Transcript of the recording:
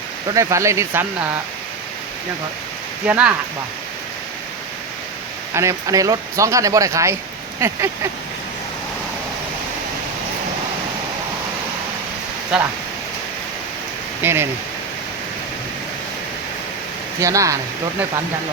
รถในฝันเลยนิสสัน ยังก็เทียน่าบ่ อันนี้รถสองคันนี่บ่ได้ขาย สละ นี่ นี่ นี่ เทียน่านี่ รถในฝันฉัน